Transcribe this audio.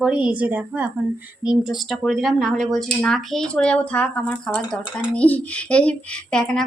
পরে এই যে দেখো এখন ডিম টোস্টটা করে দিলাম, না হলে বলছিল না খেয়েই চলে যাবো, থাক আমার খাবার দরকার নেই। এই প্যাকনা।